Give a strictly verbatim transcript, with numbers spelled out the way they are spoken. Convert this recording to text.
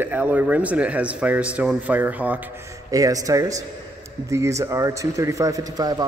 Alloy rims, and it has Firestone Firehawk A S tires. These are two thirty-five fifty-five.